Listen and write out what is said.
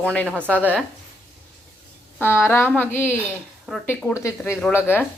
ತೊಗೊಂಡೇನು ಹೊಸದ. ಆರಾಮಾಗಿ ರೊಟ್ಟಿ ಕೂಡ್ತೈತ್ರಿ ಇದ್ರೊಳಗೆ.